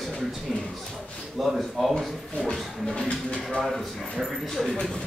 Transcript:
Routines. Love is always the force and the reason that drives us in every decision.